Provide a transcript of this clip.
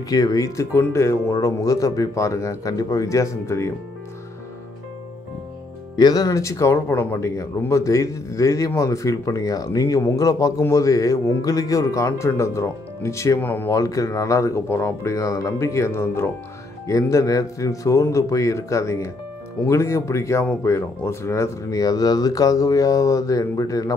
வைத்து கொண்டு உங்களோட முகத்தை போய் பாருங்கள், கண்டிப்பாக வித்தியாசம் தெரியும். எதை நினச்சி கவலைப்பட மாட்டீங்க. ரொம்ப தைரியமாக வந்து ஃபீல் பண்ணுங்க. நீங்கள் உங்களை பார்க்கும்போதே உங்களுக்கே ஒரு கான்ஃபிடென்ட் வந்துடும். நிச்சயமாக நம்ம வாழ்க்கையில் நல்லா இருக்க போகிறோம் அப்படிங்கிற அந்த நம்பிக்கை வந்து வந்துடும். எந்த நேரத்துலையும் சோர்ந்து போய் இருக்காதீங்க. உங்களுக்கே பிடிக்காமல் போயிடும் ஒரு சில நேரத்தில். நீங்கள் அதுக்காகவேயாவது என்பிட்டு என்ன.